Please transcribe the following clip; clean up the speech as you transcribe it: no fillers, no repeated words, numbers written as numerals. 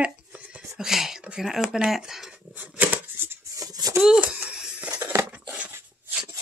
Okay, we're gonna open it. Ooh.